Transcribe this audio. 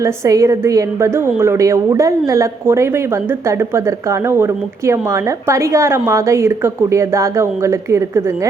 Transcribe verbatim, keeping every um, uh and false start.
செய்கிறது என்பது உங்களுடைய உடல் நல குறைவை வந்து தடுப்பதற்கான ஒரு முக்கியமான பரிகாரமாக இருக்கக்கூடியதாக உங்களுக்கு இருக்குதுங்க.